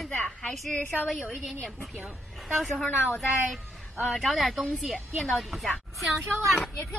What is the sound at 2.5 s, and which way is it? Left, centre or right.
Speech, centre.